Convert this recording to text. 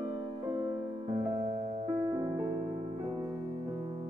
(no speech)